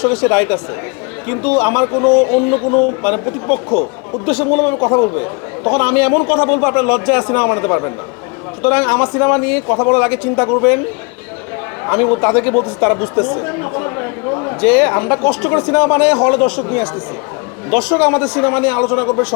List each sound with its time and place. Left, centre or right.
0.0 s a man's voice: left
4.7 s a man's voice: left
5.1 s a man's voice: left
8.6 s a man's voice: left
11.9 s speech: left
14.6 s a man's voice: left